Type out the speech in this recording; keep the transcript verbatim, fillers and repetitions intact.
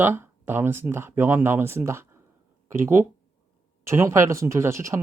나오면 쓴다. 명함 나오면 쓴다. 그리고 전용 파일럿은 둘 다 추천.